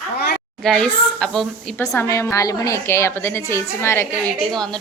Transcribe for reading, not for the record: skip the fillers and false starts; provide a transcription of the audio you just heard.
Guys, അപ്പം ഇപ്പം സമയം 4 മണിയൊക്കെ ആയി. അപ്പം തന്നെ ചേച്ചിമാരൊക്കെ വീട്ടിൽ നിന്ന്.